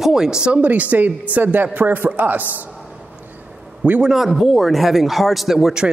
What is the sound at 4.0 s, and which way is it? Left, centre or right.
A man's voice, centre.